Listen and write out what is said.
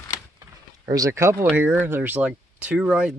There's a couple here. There's like two right